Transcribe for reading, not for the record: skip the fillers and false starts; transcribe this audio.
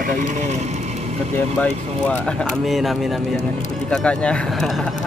Ada ini kerja yang baik semua. Amin, amin, amin. Jangan ikuti kakaknya.